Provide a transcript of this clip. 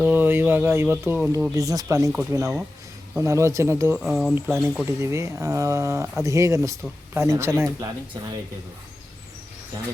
ಇವಾಗ ಇವತ್ತು ಒಂದು ಬಿಸ್ನೆಸ್ ಪ್ಲಾನಿಂಗ್ ಕೊಟ್ವಿ ನಾವು. ಒಂದು 40 ಜನದ್ದು ಒಂದು ಪ್ಲಾನಿಂಗ್ ಕೊಟ್ಟಿದ್ದೀವಿ. ಅದು ಹೇಗೆ ಅನ್ನಿಸ್ತು ಪ್ಲಾನಿಂಗ್? ಚೆನ್ನಾಗಿ ಪ್ಲಾನಿಂಗ್ ಚೆನ್ನಾಗೈತೆ, ಅದು ಚೆನ್ನಾಗೈತೆ.